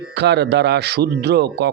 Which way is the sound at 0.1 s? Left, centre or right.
Right.